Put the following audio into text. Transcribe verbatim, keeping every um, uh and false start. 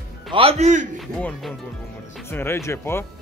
Abi! Bun, bun, bun, bun, bun. Sunt rege pe.